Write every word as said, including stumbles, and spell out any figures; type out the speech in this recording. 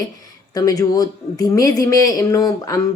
તમે જુઓ, ધીમે ધીમે એમનો આમ.